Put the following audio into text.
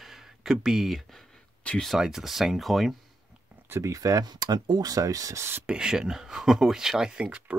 Could be two sides of the same coin, to be fair. And also suspicion, which I think is